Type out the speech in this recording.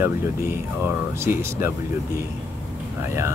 Or CSWD. Ayan.